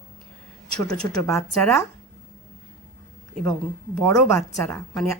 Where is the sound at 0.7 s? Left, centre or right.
Right.